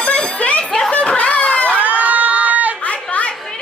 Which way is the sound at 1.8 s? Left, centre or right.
Right.